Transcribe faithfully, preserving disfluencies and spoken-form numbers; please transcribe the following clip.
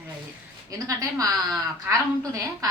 అది ఎందుకంటే మా కారం ఉంటూనే.